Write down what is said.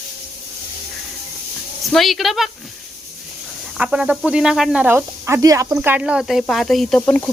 Snow, इकडं बघ. आपण आता पुदिना काढणार आहोत. आधी आपण काढला होता, हे पाहता इथं पण खूप.